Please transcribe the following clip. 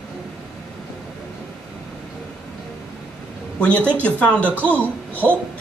When you think you've found a clue, hope.